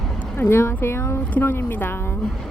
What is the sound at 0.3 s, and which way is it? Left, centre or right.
Speech, left.